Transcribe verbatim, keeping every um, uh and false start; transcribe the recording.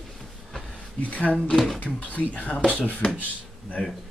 You can get complete hamster foods now.